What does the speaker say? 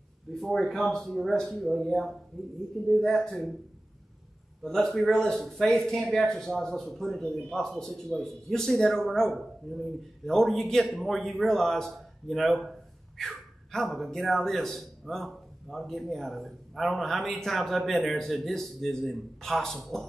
Before he comes to your rescue? Well, yeah, he can do that too. But let's be realistic. Faith can't be exercised unless we're put into the impossible situations. You see that over and over. You know what I mean? The older you get, the more you realize, how am I going to get out of this? Well, God get me out of it. I don't know how many times I've been there and said, this is impossible.